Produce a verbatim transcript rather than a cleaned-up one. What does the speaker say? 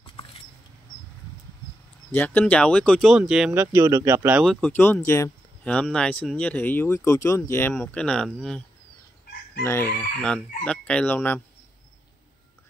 Dạ kính chào quý cô chú anh chị em, rất vui được gặp lại quý cô chú anh chị em. Thì hôm nay xin giới thiệu với quý cô chú anh chị em một cái nền này, nền đất cây lâu năm.